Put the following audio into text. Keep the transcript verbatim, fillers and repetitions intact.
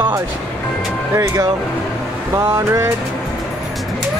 Gosh. There you go. Come on, Red.